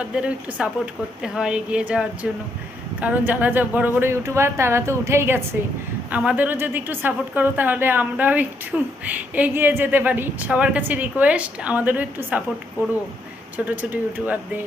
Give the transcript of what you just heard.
ইউটিউবারদেরও একটু সাপোর্ট করতে হয় এগিয়ে যাওয়ার জন্য, কারণ যারা যা বড় বড় ইউটিউবার তারা তো উঠেই গেছে, আমাদেরও যদি একটু সাপোর্ট করো তাহলে আমরাও একটু এগিয়ে যেতে পারি। সবার কাছে রিকোয়েস্ট, আমাদেরও একটু সাপোর্ট করো ছোটো ছোটো ইউটিউবারদের।